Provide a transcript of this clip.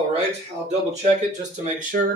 All right, I'll double check it just to make sure.